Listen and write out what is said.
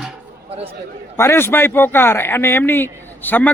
પરેશભાઈ પોકાર અને એમની સમગ્ર.